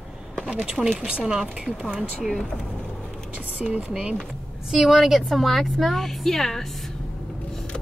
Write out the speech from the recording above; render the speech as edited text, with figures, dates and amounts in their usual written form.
I have a 20% off coupon to soothe me. So you want to get some wax melts? Yes.